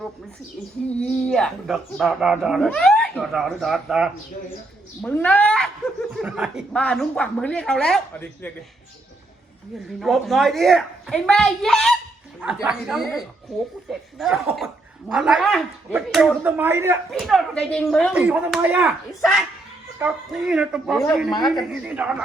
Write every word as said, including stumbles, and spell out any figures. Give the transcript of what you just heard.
หลบมันสิไอ้เหี้ย ด่าด่าด่าด่าด่าด่าด่าด่า มึงนะบ้านนุ่งกวักมือเรียกเราแล้ว เอาดิเรียกดิ เพื่อนพี่น้อง หลบหน่อยดิ ไอ้แม่เย็ด เจ๊ดี โหกูเจ็บนะ อะไร เดี๋ยว ไปตีผมทำไมเนี่ย พี่โนดจะยิงมึง ตีผมทำไมอ่ะ ไอ้สัตว์ กับนี่นะตะบอกนี่นี่นี่นี่ด่า